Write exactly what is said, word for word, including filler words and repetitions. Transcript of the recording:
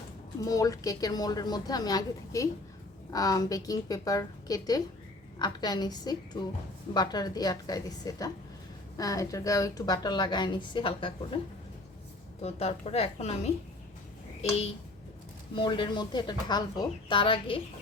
Mould, কেকের মোল্ডের মধ্যে আমি আগে থেকেই বেকিং পেপার কেটে আটকায় নিচ্ছি, একটু বাটার দিয়ে আটকায় দিচ্ছি এটা। এটার গায়ে একটু বাটার লাগায় নিচ্ছি হালকা করে। তো তারপরে এখন আমি এই মোল্ডের মধ্যে এটা ঢালবো। তার আগে।